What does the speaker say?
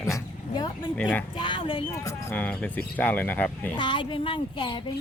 นะ เยอะเป็น นี่นะ 10เจ้าเลยลูก เป็น10เจ้าเลยนะครับนี่ ตายไปมั่งแก่ไป